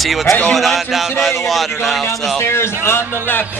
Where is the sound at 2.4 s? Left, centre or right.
Left.